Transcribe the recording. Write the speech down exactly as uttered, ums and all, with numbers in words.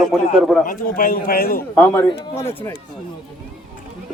ముని తరపున. ముప్పై ఐదు ముప్పై ఐదు. ఆ మరి.